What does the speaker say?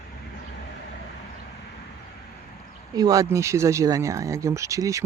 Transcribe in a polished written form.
I ładnie się zazielenia. Jak ją przycięliśmy,